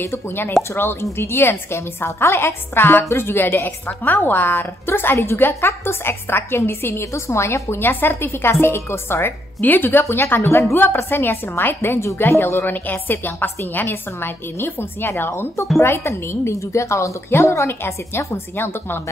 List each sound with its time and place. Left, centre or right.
0.0 s a woman's voice: left